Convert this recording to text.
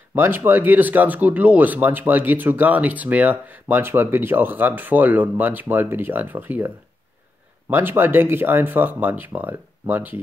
Manchmal geht es ganz gut los, manchmal geht so gar nichts mehr, manchmal bin ich auch randvoll und manchmal bin ich einfach hier. Manchmal denke ich einfach, manchmal, manche.